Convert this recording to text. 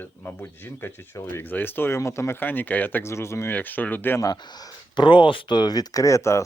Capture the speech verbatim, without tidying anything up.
Мабуть, жінка чи чоловік. За історію мотомеханіка, я так зрозумів, якщо людина просто відкрита.